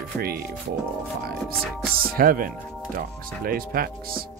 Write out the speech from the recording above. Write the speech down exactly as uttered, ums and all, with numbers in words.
Three, four, five, six, seven Darkness Ablaze packs.